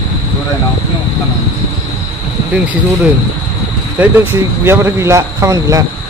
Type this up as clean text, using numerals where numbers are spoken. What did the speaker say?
दोंसे जदों, जाय दोंसे गैयाबाथाय गैला, खामानि गैला।